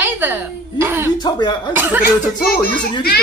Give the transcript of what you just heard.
Either. You told me I wasn't going to do it at all. You said you just.